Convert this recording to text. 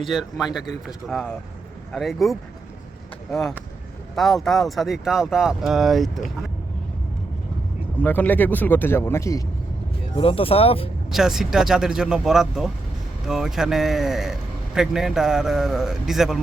নিজের মাইন্ডটাকে রিফ্রেশ করবো। হ্যাঁ। আর এই গ্রুপ তাল তাল সাদিক তাল তাল। এই তো আমরা এখন লেকে গোসল করতে যাব নাকি? দুরন্ত সাফ। আচ্ছা, সিটটা যাদের জন্য বরাদ্দ, তো এখানে প্রেগনেন্ট আর ডিসেবল।